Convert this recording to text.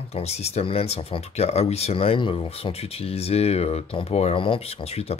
Dans le système Lens, enfin en tout cas à Wissenheim, sont utilisés temporairement, puisqu'ensuite, à